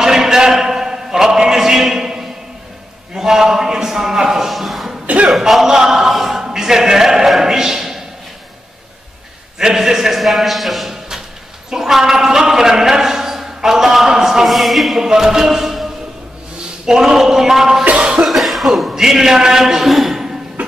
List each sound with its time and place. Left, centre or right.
0.0 s a sound: centre
3.2 s a man's voice: centre
5.0 s a sound: right
5.3 s speech: centre
6.5 s a sound: centre
9.6 s a man's voice: centre
14.5 s speech: centre
15.0 s music: centre
16.8 s a man's voice: centre
17.8 s cough: right
18.2 s cough: centre